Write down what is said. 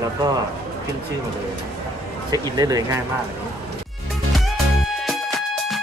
แล้วก็ขึ้นชื่อมาเลย เช็คอินได้เลยง่ายมากเลย